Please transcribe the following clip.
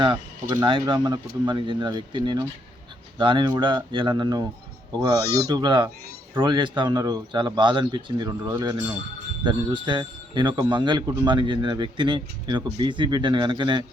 ఒక నాయ బ్రాహ్మణ కుటుంబానికి చెందిన వ్యక్తిని నేను. దానిని కూడా ఇలా నన్ను ఒక యూట్యూబ్లో ట్రోల్ చేస్తూ ఉన్నారు. చాలా బాధ అనిపించింది 2 రోజులుగా నేను దాన్ని చూస్తే. నేను ఒక మంగలి కుటుంబానికి చెందిన వ్యక్తిని, నేను ఒక బీసీ బిడ్డని కనుకనే.